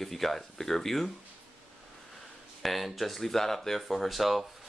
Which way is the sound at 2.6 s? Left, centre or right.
Centre.